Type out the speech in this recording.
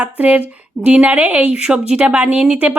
রাত্রের ডিনারে এই সবজিটা বানিয়ে নিতে।